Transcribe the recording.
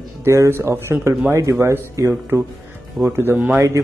There is option called My Device. You have to go to the My